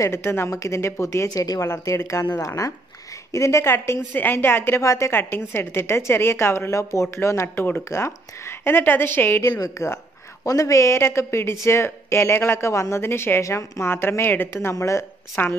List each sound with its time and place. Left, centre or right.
0.0 s a woman's voice: left
0.5 s speech: left
1.3 s speech: left
1.7 s a woman's voice: left
4.1 s a woman's voice: left
4.8 s speech: left
5.1 s a woman's voice: left
7.4 s speech: left
7.9 s a woman's voice: left
9.5 s a woman's voice: left
15.4 s speech: left